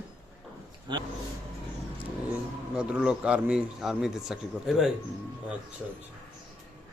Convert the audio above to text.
এই ভদ্রলোক আর্মিতে চাকরি করতো। এই ভাই, আচ্ছা আচ্ছা।